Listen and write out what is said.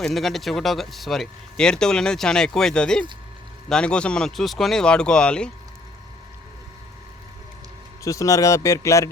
ఎందుకంటే ఏరు తెగులు అనేది చాలా ఎక్కువ అవుతుంది. దానికోసం మనం చూసుకొని వాడుకోవాలి. చూస్తున్నారు కదా పేరు క్లారిటీ.